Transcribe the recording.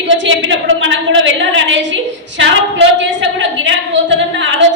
వచ్చి చెప్పినప్పుడు మనం కూడా వెళ్ళాలనేసి షాప్ క్లోజ్ చేస్తే కూడా గిరాకీ పోతుందన్న ఆలోచన.